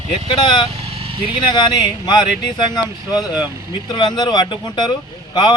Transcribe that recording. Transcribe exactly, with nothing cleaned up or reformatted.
ఎక్కడ తిరిగినా కానీ మా రెడ్డి సంఘం సో మిత్రులందరూ అడ్డుకుంటారు. కావ.